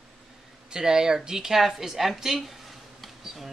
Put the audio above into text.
Today our decaf is empty. So